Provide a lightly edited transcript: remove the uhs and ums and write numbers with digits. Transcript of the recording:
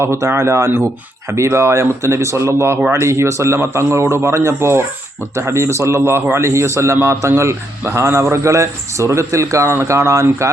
തആല അൻഹു ഹബീബായ മുത്തുനബി സല്ലല്ലാഹു അലൈഹി വസല്ലമ തങ്ങളോട് പറഞ്ഞപ്പോൾ മുത്ത ഹബീബ് സല്ലല്ലാഹു അലൈഹി വസല്ലമ തങ്ങൾ മഹാനവർകളെ സ്വർഗത്തിൽ കാണാൻ.